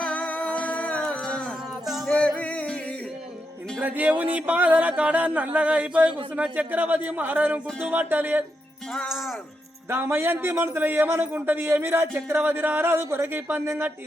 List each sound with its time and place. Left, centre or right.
0.0 s music: left
3.8 s speech: right
9.0 s speech: centre
9.9 s a man's voice: right
13.2 s speech: right